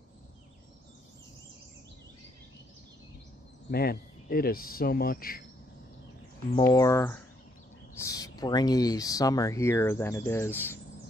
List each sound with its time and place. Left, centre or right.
3.7 s speech: left
6.6 s speech: centre